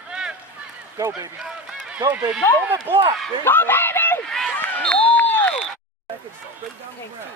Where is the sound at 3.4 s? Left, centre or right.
Left.